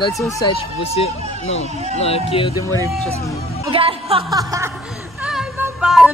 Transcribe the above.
São 7, você... Não, é que eu demorei pra te assumir. Ai, babado.